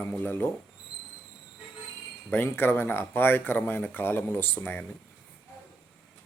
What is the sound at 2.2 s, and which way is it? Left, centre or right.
Speech, left.